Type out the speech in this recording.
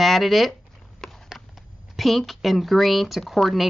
Matted it pink and green to coordinate.